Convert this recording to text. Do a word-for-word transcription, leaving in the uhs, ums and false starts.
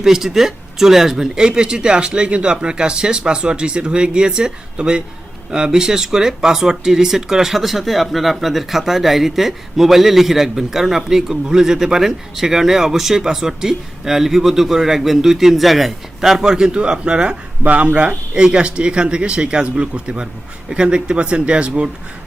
পেজটিতে চলে আসবেন। এই পেজটিতে আসলেই কিন্তু আপনার কাজ শেষ, পাসওয়ার্ড রিসেট হয়ে গিয়েছে। তবে বিশেষ করে পাসওয়ার্ডটি রিসেট করার সাথে সাথে আপনারা আপনাদের খাতায়, ডায়েরিতে, মোবাইলে লিখে রাখবেন, কারণ আপনি ভুলে যেতে পারেন। সে কারণে অবশ্যই পাসওয়ার্ডটি লিপিবদ্ধ করে রাখবেন দুই তিন জায়গায়। তারপর কিন্তু আপনারা বা আমরা এই কাজটি এখান থেকে সেই কাজগুলো করতে পারবো। এখানে দেখতে পাচ্ছেন ড্যাশবোর্ড।